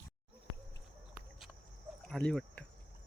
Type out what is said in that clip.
आली वाटतं.